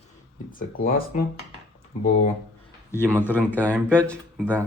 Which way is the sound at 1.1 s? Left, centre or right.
Left.